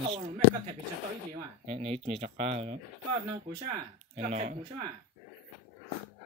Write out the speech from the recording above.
Nws tsis rov qab no.